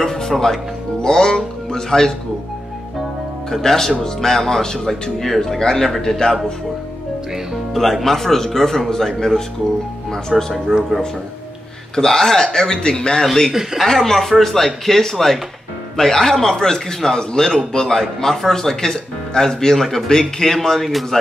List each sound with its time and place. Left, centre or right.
0.0 s music: centre
1.0 s speech: left
3.4 s a man's voice: centre
7.7 s speech: centre
10.3 s speech: centre
10.9 s a man's voice: centre
11.9 s a man's voice: centre
13.7 s speech: centre
14.0 s a man's voice: centre